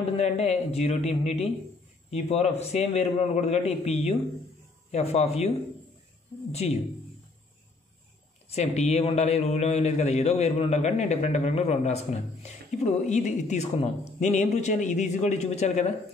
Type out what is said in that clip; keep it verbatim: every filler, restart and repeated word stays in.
ఉంటుంది అంటే zero to infinity e power of same variable ఉండకూడదు కాబట్టి P U F of u G U. Same TA ఉండాలి, rule ఏం లేదు కదా, ఏదో ఒక వేరియబుల్ ఉండాలి కాబట్టి నేను డిఫరెంట్ డిఫరెంట్గా రెండు రాసుకున్నాను. ఇప్పుడు ఇది తీసుకున్నాం, నేను ఏం ప్రూవ్ చేయాలి, ఇది ఈజీ కూడా చూపించాలి కదా.